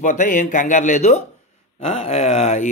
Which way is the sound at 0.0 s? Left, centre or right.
Left.